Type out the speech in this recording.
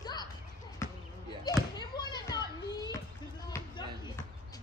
Yeah. Gave him one and not me? And.